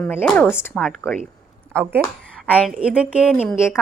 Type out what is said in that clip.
ಮೇಲೆ ರೋಸ್ಟ್ ಮಾಡ್ಕೊಳ್ಳಿ. Okay, and ಇದಕ್ಕೆ ನಿಮಗೆ.